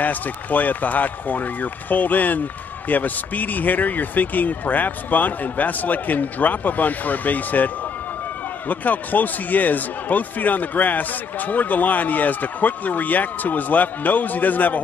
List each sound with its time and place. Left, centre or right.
0.0 s speech: left